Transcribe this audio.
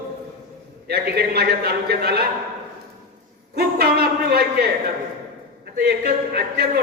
या ठिकाणी माझ्या तालुक्यात आला. खूप काम आपले व्हायचे आहेत अजून. आता एकच आजच्याच.